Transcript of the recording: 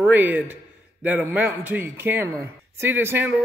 Thread that'll mount into your camera. See this handle?